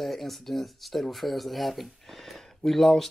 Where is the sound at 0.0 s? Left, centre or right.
Centre.